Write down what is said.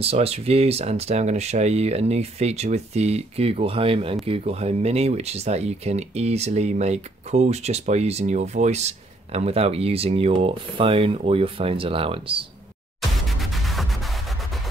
Concise Reviews, and today I'm going to show you a new feature with the Google Home and Google Home Mini, which is that you can easily make calls just by using your voice and without using your phone or your phone's allowance.